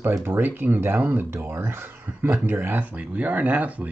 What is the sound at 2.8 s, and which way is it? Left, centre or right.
Speech, right.